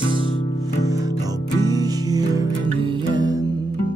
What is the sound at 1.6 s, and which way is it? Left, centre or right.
Music, centre.